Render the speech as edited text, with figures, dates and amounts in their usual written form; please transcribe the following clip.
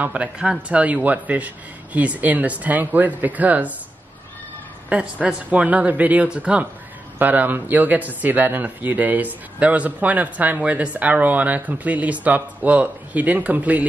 But I can't tell you what fish he's in this tank with because that's for another video to come. But you'll get to see that in a few days. There was a point of time where this Arrowana completely stopped. Well, he didn't completely